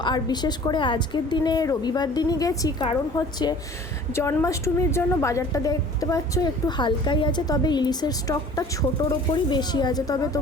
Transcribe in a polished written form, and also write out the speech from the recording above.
আর বিশেষ করে আজকের দিনে রবিবার দিনই গেছি, কারণ হচ্ছে জন্মাষ্টমীর জন্য বাজারটা দেখতে পাচ্ছ একটু হালকাই আছে, তবে ইলিশের স্টকটা ছোটোর ওপরই বেশি আছে। তবে।